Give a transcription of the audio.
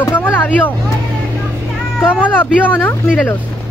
¿Cómo la vio? ¿Cómo los vio, no? Mírelos.